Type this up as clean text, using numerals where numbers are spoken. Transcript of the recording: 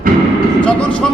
যখন।